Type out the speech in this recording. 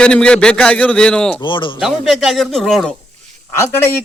ನಿಮಗೆ ಬೇಕಾಗಿರೋದೇನು? ನಮಗೆ ಬೇಕಾಗಿರೋದು ರೋಡು. ಆ ಕಡೆ ಈ.